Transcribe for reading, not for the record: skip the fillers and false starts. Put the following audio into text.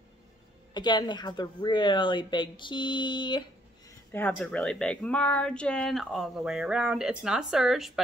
Again, they have the really big key. They have the really big margin all the way around. It's not serged, but